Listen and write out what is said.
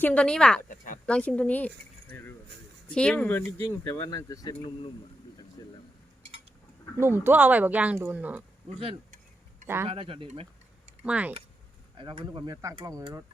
ชิมตัวนี้บะ ชัด ลองชิมตัวนี้ ไม่รู้อะ ชิม จริงเหมือนจริงๆแต่ว่าน่าจะเส้นนุ่มๆอ่ะดูจากเส้นแล้ว หนุ่มตัวเอาไว้บอกย่างดุนเนาะ วุ้นเส้น จ้ะ ได้จอดเด็ดไหม ไม่ ไอเราก็นึกว่าเมียตั้งกล้องในรถ